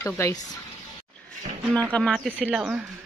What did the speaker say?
Ito guys. May mga kamatis sila oh.